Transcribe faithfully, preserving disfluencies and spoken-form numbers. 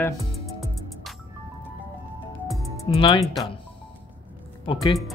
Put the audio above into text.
Nine ton, okay.